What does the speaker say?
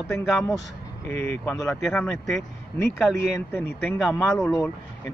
Tengamos, cuando la tierra no esté ni caliente ni tenga mal olor.